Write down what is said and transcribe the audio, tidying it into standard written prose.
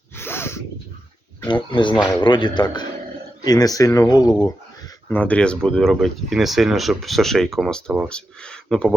Ну, не знаю, вроде так. І не сильно голову надріз буду робити, і не сильно, щоб з ошейком оставався. Ну, побачимо.